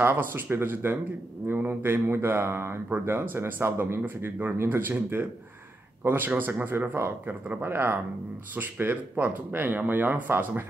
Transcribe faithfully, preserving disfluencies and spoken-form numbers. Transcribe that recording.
Estava suspeita de dengue, eu não dei muita importância, né? Sábado, domingo, eu fiquei dormindo o dia inteiro. Quando chegou na segunda-feira, eu falei: "Quero trabalhar, suspeito, pô, tudo bem, amanhã eu faço."